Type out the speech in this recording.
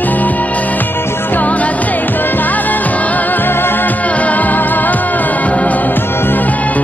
It's gonna take a lot of love.